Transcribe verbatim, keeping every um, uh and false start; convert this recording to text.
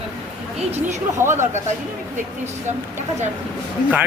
এই জিনিসগুলো হওয়া দরকার, তাই জন্য আমি একটু দেখতে এসেছিলাম। দেখা যাক কি। কার।